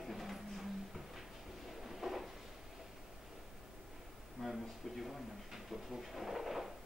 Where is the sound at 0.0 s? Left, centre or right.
Centre.